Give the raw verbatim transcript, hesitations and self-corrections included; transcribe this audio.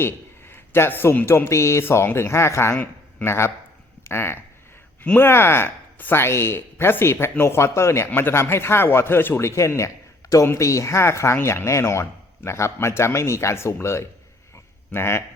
จะสุ่มโจมตี สองถึงห้า ครั้งนะครับอ่า เมื่อใส่ Passive No Quarter เนี่ย มันจะทำให้ท่า Water Shuriken เนี่ย โจมตี ห้า ครั้งอย่างแน่นอนนะครับ มันจะไม่มีการสุ่มเลย นะฮะ